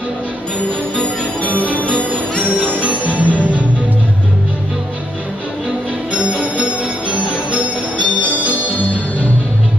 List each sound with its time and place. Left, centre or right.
1.5 s music: right
2.3 s music: left
2.8 s music: right
6.6 s music: right